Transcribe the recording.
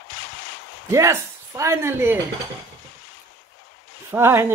Yes, finally. Finally.